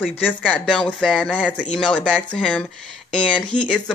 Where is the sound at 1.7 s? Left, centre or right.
Centre.